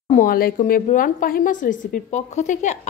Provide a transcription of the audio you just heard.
আসসালামু আলাইকুম এভরিওয়ান, ফাহিমাস রেসিপির পক্ষ থেকে।